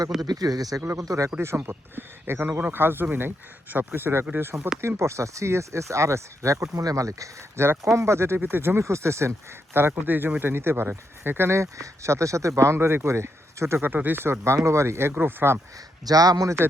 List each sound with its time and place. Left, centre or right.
0.2 s speech: right
0.9 s speech: right
2.0 s speech: right
2.5 s speech: right
2.7 s speech: right
7.6 s speech: right
8.8 s speech: right
9.7 s speech: right
13.8 s speech: right
16.0 s speech: right